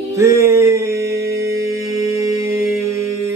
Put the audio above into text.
Sí.